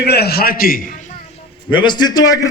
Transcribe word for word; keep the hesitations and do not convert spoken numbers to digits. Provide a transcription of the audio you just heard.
ಹಾಕಿ ವ್ಯವಸ್ಥಿತವಾಗಿ.